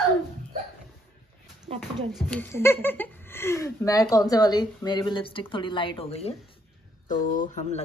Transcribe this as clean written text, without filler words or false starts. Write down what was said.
मैं कौन से वाली, मेरी भी लिपस्टिक थोड़ी लाइट हो गई है तो हम।